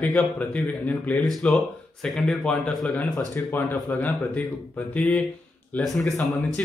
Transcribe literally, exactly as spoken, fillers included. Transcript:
హ్యాపీగా ప్రతి నేను ప్లేలిస్ట్లో second year point ఆఫ్లో కానీ first year point ఆఫ్లో కానీ ప్రతి ప్రతి లెసన్కి సంబంధించి.